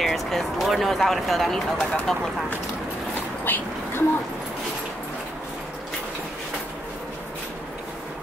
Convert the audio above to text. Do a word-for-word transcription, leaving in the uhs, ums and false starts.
Because Lord knows I would have fell down these like a couple of times. Wait, come on.